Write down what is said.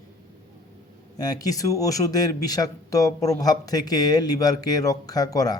কিছু ওষুধের বিষাক্ত প্রভাব থেকে লিভারকে রক্ষা করা।